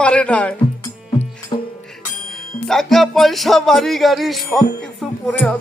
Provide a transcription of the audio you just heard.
পারে নাই। টাকা পয়সা বাড়ি গাড়ি সব কিছু পড়ে আছে।